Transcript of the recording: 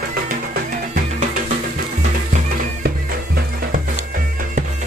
(no speech)